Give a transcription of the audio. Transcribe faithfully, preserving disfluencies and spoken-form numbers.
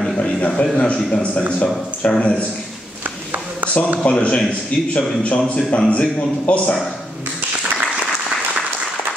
Halina Bednarz i pan Stanisław Czarnecki. Sąd Koleżeński, przewodniczący pan Zygmunt Osak.